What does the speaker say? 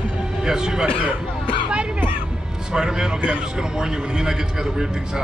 Yes, you back there. Spider-Man. Spider-Man? Okay, I'm just going to warn you, when he and I get together, weird things happen.